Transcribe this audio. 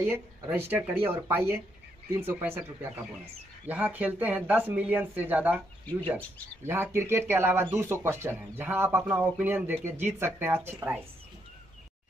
Register करिए और पाइए 365 रुपया का बोनस। यहाँ खेलते हैं 10 मिलियन से ज़्यादा यूजर्स। यहाँ क्रिकेट के अलावा 200 क्वेश्चन हैं, जहाँ आप अपना ओपिनियन देके जीत सकते हैं अच्छे प्राइस।